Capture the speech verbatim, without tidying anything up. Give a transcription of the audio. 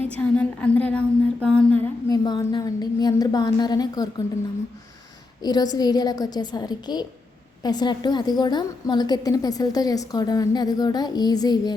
Channel. అందరూ ఎలా ఉన్నారు? బాగున్నారా? మేము బాగున్నామండి. మీ అందరూ బాగున్నారనే కోరుకుంటున్నాము. ఈరోజు వీడియోలోకి వచ్చేసరికి పెసరట్టు, అది కూడా మొలకెత్తిన పెసలతో చేసుకోవడం అండి. అది కూడా ఈజీ వే.